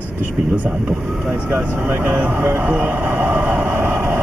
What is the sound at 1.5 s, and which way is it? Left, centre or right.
Vehicle, right.